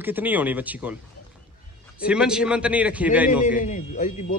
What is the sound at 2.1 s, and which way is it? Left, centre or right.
A man's voice, centre.